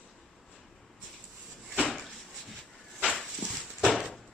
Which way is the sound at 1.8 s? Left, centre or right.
Centre.